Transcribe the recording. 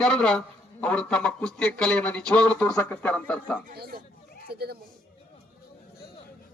ಯಾರಂದ್ರ ಅವರು ತಮ್ಮ ಕುಸ್ತಿಯ ಕಲೆಯನ್ನ ನಿಜವಾಗ್ಲೂ ತೋರ್ಸಕತ್ಯಾರಂತ ಅರ್ಥ.